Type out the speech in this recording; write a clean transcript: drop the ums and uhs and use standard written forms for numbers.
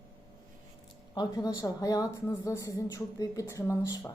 Arkadaşlar, hayatınızda sizin çok büyük bir tırmanış var.